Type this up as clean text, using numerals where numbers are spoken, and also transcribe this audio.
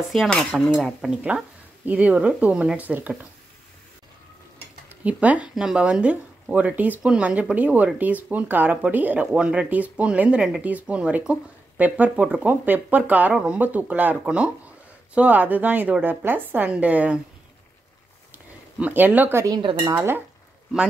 கடைசியாக நம்ம பன்னீர் ஆட் பண்ணிக்கலாம். இது ஒரு 2 மினிட்ஸ் இருக்கட்டும். இப்போ நம்ம வந்து 1 டீஸ்பூன் மஞ்சப்பொடி, 1 டீஸ்பூன் காரப்பொடி, 1.5 டீஸ்பூன்லேருந்து 2 டீஸ்பூன் வரைக்கும் பெப்பர் போட்டிருக்கோம். பெப்பர் காரம் ரொம்ப தூக்கலாக இருக்கணும். ஸோ அதுதான் இதோட plus. And yellow கறின்றதுனால.